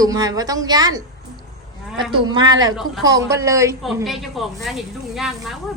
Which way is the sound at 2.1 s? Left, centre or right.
Centre.